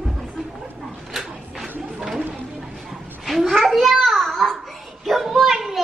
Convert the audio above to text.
Hello. Good morning.